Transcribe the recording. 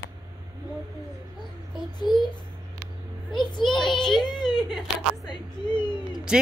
Say cheese. Say cheese. Say cheese.